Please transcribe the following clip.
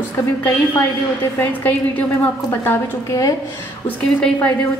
उसका भी कई फ़ायदे होते हैं फ्रेंड्स, कई वीडियो में हम आपको बता भी चुके हैं, उसके भी कई फ़ायदे होते।